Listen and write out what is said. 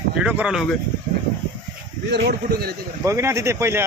Video करायला उगे. Road फुटून गेले. बघ ना तिथे पहिले.